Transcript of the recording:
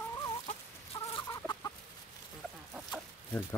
Here.